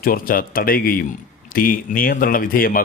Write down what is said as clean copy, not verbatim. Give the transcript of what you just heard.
ചോർച്ച തടയുകയും തീ നിയന്ത്രണ വിധേയമാക്കുകയും.